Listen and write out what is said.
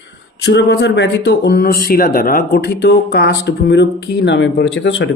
চুনাপাথর ব্যতীত অন্য শিলা দ্বারা গঠিত কাস্ট ভূমিরূপ কি নামে পরিচিত? সঠিক।